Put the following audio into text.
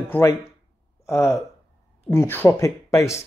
Great nootropic based